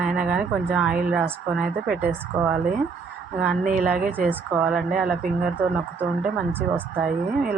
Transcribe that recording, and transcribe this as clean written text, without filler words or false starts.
అయినా కానీ కొంచెం ఆయిల్ రాసుకొని అయితే పెట్టేసుకోవాలి. అన్నీ ఇలాగే చేసుకోవాలండి. అలా ఫింగర్తో నొక్కుతూ ఉంటే మంచిగా వస్తాయి.